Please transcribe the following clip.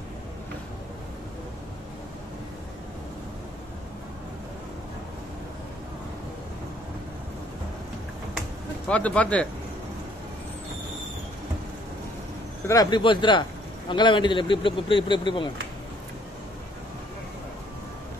பார்த்து பார்த்து சித்ரா, இப்படி போ சித்ரா, அங்கெல்லாம் வேண்டியதில்லை. இப்படி இப்படி இப்படி இப்படி இப்படி போங்க.